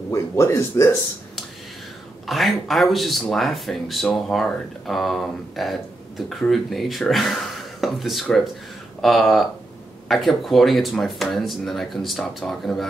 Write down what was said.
Wait, what is this? I was just laughing so hard at the crude nature of the script. I kept quoting it to my friends, and then I couldn't stop talking about